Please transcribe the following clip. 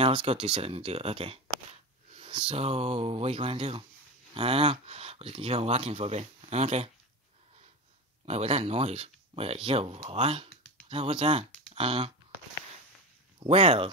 Now let's go do something to do. Okay. So, what do you want to do? I don't know. We can keep on walking for a bit. Okay. Wait, what's that noise? Wait, I hear what? What was that? I don't know. Well.